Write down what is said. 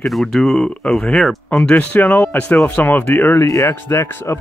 It would do over here. On this channel, I still have some of the early EX decks up.